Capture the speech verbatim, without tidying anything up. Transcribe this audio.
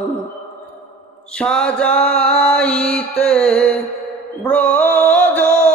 সাজাইতে ব্রজ।